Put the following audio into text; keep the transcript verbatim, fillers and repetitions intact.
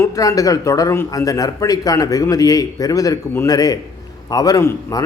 நூற்றாண்டுகள் தொடரும் அந்த நற்பணிக்கான வெகுமதியை பெறுவதற்கு முன்னரே அவரும்.